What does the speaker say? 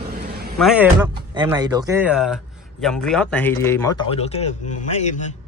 Máy êm lắm. Em này được cái dòng Vios này thì mỗi tội được cái máy êm thôi.